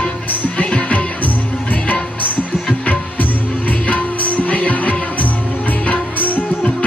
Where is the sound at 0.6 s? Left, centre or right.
Left.